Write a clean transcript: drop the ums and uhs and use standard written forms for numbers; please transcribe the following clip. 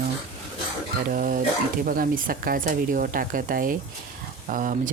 तर इथे बघा, मी सकाळचा व्हिडिओ टाकत आहे, म्हणजे.